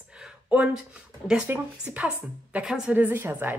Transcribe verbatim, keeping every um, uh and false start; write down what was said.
Und deswegen, sie passen. Da kannst du dir sicher sein.